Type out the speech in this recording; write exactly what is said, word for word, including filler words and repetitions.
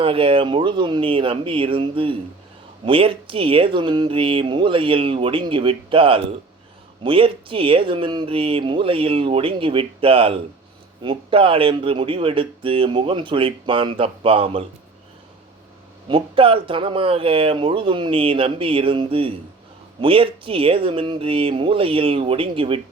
முழுதும் நீ நம்பியிருந்து முயற்சி ஏதுமின்றி மூலையில் ஒடுங்கிவிட்டால், முயற்சி ஏதுமின்றி மூலையில் ஒடுங்கிவிட்டால் முட்டாள் என்று முடிவெடுத்து முகம் சுளிப்பான் தப்பாமல். முட்டாள்தனமாக முழுதும் நீ நம்பியிருந்து முயற்சி ஏதுமின்றி மூலையில் ஒடுங்கிவிட்டால்.